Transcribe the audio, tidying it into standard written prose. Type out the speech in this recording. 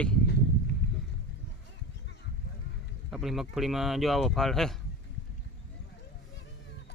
આપણી મગફળીમાં જો આવો ફાલ છે.